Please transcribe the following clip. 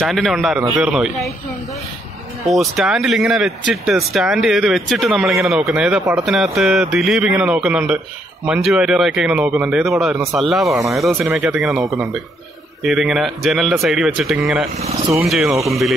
സ്റ്റാൻഡിനെ ഉണ്ടായിരുന്നു, തീർന്നുപോയി. ഓ, സ്റ്റാൻഡിൽ ഇങ്ങനെ വെച്ചിട്ട്, സ്റ്റാൻഡ് ചെയ്ത് വെച്ചിട്ട് നമ്മളിങ്ങനെ നോക്കുന്നത്. ഏതോ പടത്തിനകത്ത് ദിലീപ് ഇങ്ങനെ നോക്കുന്നുണ്ട്, മഞ്ജു വാര്യറൊക്കെ ഇങ്ങനെ നോക്കുന്നുണ്ട്. ഏത് പടമായിരുന്നു? സല്ലാപാണോ? ഏതോ സിനിമയ്ക്കകത്ത് ഇങ്ങനെ നോക്കുന്നുണ്ട്. ഇതിങ്ങനെ ജനലിന്റെ സൈഡിൽ വെച്ചിട്ട് ഇങ്ങനെ സൂം ചെയ്ത് നോക്കും ദിലീപ്.